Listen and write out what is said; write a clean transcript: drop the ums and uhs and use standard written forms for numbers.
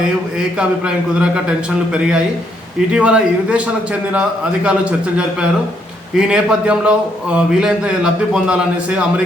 ఏకాభిప్రాయం కుదరక టెన్షన్లు పెరిగాయి. ఇటీవల ఇరు దేశాలకు చెందిన అధికారులు చర్చలు జరిపారు. ఈ నేపథ్యంలో వీలైనంత లబ్ధి పొందాలనేసి.